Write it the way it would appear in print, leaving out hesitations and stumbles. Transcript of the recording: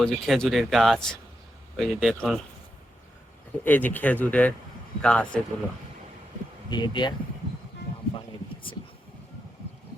ওই যে খেজুরের গাছ, ওই যে দেখুন, এই যে খেজুরের গাছ, এগুলো দিয়ে দিয়ে বানিয়ে দিয়েছিল।